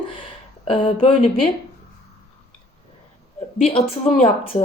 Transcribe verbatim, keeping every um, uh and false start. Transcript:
e, böyle bir bir atılım yaptığını.